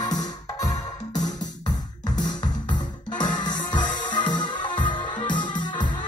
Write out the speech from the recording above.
(no speech)